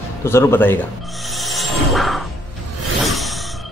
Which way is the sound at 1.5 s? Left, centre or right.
Centre.